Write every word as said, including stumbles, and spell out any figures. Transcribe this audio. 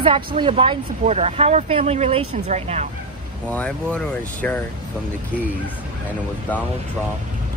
Actually a Biden supporter. How are family relations right now? Well, I bought her a shirt from the Keys, and it was Donald Trump.